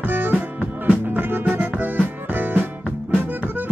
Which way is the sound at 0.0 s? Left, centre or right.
Right.